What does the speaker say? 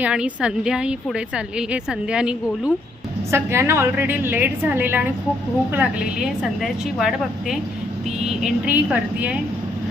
आणि संध्या ही पुढे चाललेली आहे, संध्या आणि गोलू. सगळ्यांना ऑलरेडी लेट झालेला आणि खूप भूक लागलेली आहे. संध्याची वाट बघते, ती एंट्री करते.